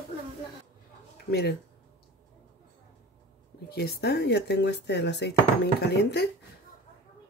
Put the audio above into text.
Miren. Aquí está, ya tengo el aceite también caliente.